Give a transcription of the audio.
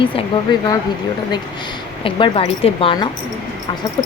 একভাবে আমার ভিডিওটা দেখে একবার বাড়িতে বানাও, আশা করছি।